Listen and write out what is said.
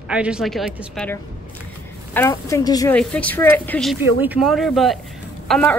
I just like it like this better. I don't think there's really a fix for it. It could just be a weak motor, but I'm not